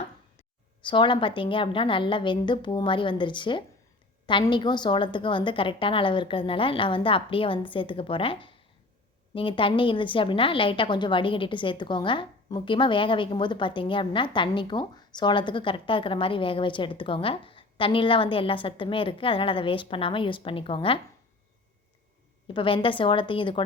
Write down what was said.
சோளம் பார்த்திங்க அப்படின்னா நல்லா வெந்து பூ மாதிரி வந்துருச்சு. தண்ணிக்கும் சோளத்துக்கும் வந்து கரெக்டான அளவு இருக்கிறதுனால நான் வந்து அப்படியே வந்து சேர்த்துக்க போகிறேன். நீங்கள் தண்ணி இருந்துச்சு அப்படின்னா லைட்டாக கொஞ்சம் வடிகட்டிட்டு சேர்த்துக்கோங்க. முக்கியமாக வேக வைக்கும்போது பார்த்திங்க அப்படின்னா தண்ணிக்கும் சோளத்துக்கும் கரெக்டாக இருக்கிற மாதிரி வேக வச்சு எடுத்துக்கோங்க. தண்ணியில் தான் வந்து எல்லா சத்துமே இருக்குது. அதனால் அதை வேஸ்ட் பண்ணாமல் யூஸ் பண்ணிக்கோங்க. இப்போ வெந்த சோளத்தையும் இது கூட.